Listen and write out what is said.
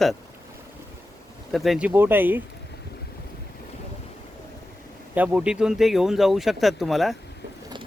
तर त्यांची बोट आहे ही. त्या बोटीतून ते घेऊन जाऊ शकतात तुम्हाला.